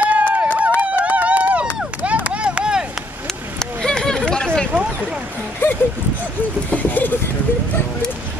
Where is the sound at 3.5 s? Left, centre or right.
Centre.